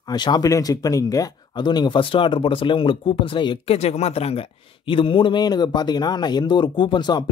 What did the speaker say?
ஷாப்பிலையும் check பண்ணிக்கங்க. அதுவும் நீங்கள் ஃபஸ்ட்டு ஆர்டர் போட சொல்ல உங்களுக்கு கூப்பன்ஸ்லாம் எக்கச்சக்கமாக தராங்க. இது மூணுமே எனக்கு பார்த்தீங்கன்னா நான் எந்த ஒரு கூப்பன்ஸும்.